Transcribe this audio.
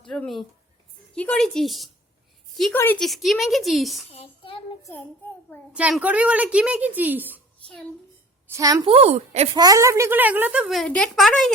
রমি, কি করেছিস? কি করেছিস? কি মেখেছিস? চান করবি বলে কি মেখেছিস? শ্যাম্পু। এই ফল লাভলি গুলো, এগুলো তো ডেট পার হয়ে।